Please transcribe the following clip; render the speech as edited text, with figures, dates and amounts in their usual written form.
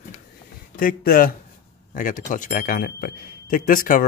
Take the, I got the clutch back on it, but take this cover.